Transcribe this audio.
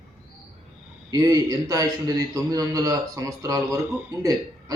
ఎంత ఆయుష్ ఉండేది? 900 సంవత్సరాల వరకు ఉండేది.